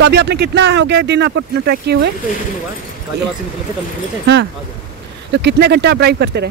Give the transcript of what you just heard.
तो अभी आपने कितना हो गया दिन आपको ट्रैक किए हुए? तो एक ही दिन हुआ है, गाजियाबाद से निकले थे, कल निकले थे। हाँ। तो कितने घंटे आप ड्राइव करते रहे?